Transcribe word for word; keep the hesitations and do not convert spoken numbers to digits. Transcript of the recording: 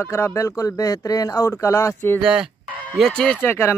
बकरा बिल्कुल बेहतरीन आउट क्लास चीज़ है। ये चीज़ चेक करें।